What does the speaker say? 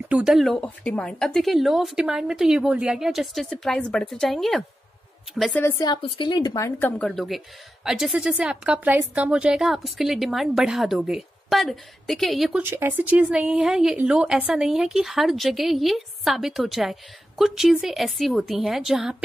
To the law of demand. अब देखिए, law of demand में तो ये बोल दिया गया जैसे जैसे प्राइस बढ़ते जाएंगे वैसे वैसे आप उसके लिए डिमांड कम कर दोगे, और जैसे जैसे आपका प्राइस कम हो जाएगा आप उसके लिए डिमांड बढ़ा दोगे। पर देखिए, ये कुछ ऐसी चीज नहीं है, ये लॉ ऐसा नहीं है कि हर जगह ये साबित हो जाए। कुछ चीजें ऐसी होती हैं जहां पे